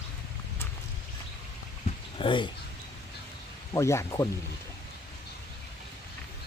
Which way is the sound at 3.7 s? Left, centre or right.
Centre.